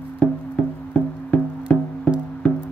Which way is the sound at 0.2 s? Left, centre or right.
Centre.